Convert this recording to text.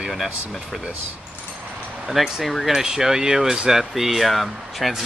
You an estimate for this. The next thing we're going to show you is that the transmission.